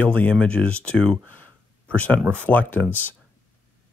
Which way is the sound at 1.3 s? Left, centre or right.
Centre.